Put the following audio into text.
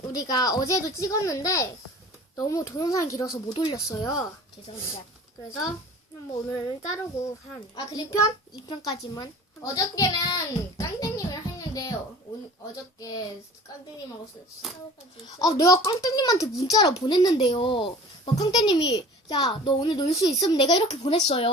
우리가 어제도 찍었는데 너무 동영상 길어서 못 올렸어요. 죄송합니다. 그래서 한번 오늘은 자르고 한 아, 그리고 2편? 2편까지만. 어저께는 깡땡님을 했는데 어저께 깡땡님하고 싸워가지고. 아, 내가 깡땡님한테 문자를 보냈는데요. 막 깡땡님이 야, 너 오늘 놀 수 있으면 내가 이렇게 보냈어요.